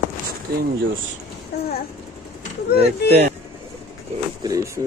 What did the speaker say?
Stream juice देखते हैं। तो क्रिशु।